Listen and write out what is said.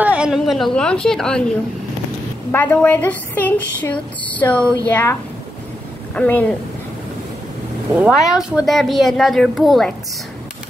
And I'm going to launch it on you. By the way, this thing shoots, so yeah. I mean, why else would there be another bullet?